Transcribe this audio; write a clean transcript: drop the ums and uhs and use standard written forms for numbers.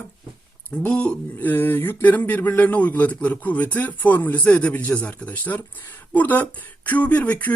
Bu yüklerin birbirlerine uyguladıkları kuvveti formülize edebileceğiz arkadaşlar. Burada Q1 ve Q